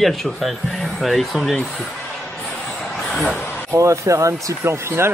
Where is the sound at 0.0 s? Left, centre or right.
Centre.